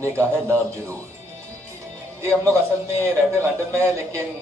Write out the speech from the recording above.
का है नाम जुनून। जी, हम लोग असल में रहते लंदन में है, लेकिन।